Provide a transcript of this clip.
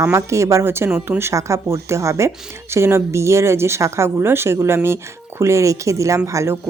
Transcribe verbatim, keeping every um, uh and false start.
আমাকে এবার হচ্ছে নতুন শাখা পড়তে হবে, সেজন্য বিয়ের যে শাখাগুলো সেগুলো আমি খুলে রেখে দিলাম ভালো।